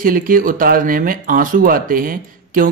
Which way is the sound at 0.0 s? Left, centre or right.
Right.